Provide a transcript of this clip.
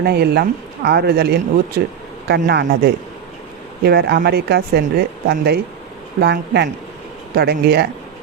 இல்லம் ஆறுதலின் ஊற்று கண்ணானது. இவர் அமெரிக்கா சென்று தந்தை பிளாங்க்டன் தொடங்கிய.